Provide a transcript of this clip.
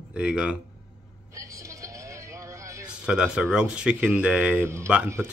There you go. So that's a roast chicken there, baton potato.